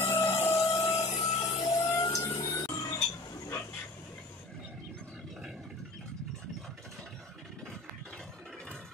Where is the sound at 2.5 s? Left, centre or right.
Left.